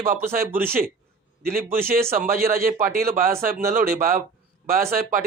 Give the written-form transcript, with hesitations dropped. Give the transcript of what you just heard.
Bapusaheb Burshe, Dilip Burshe, Sambhajiraje Patil, Balasaheb Nalawade, Balasaheb Patil.